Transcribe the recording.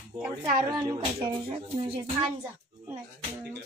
चारू आणू काय? आणजा.